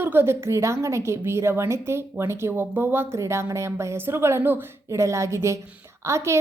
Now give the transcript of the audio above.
ಚಿತ್ರದುರ್ಗದ ಕ್ರೀಡಾಂಗಣಕ್ಕೆ ವೀರ ವನಿತೆ ಒನಕೆ ಓಬವ್ವ ಕ್ರೀಡಾಂಗಣ ಎಂಬ ಹೆಸರುಗಳನ್ನು ಇಡಲಾಗಿದೆ. ಆಕೆಯ.